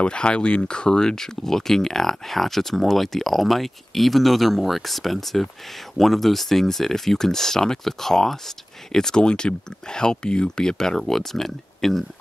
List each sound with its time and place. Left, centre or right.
0.0 s speech: left
11.0 s speech: centre